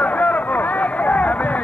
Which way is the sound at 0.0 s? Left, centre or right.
Left.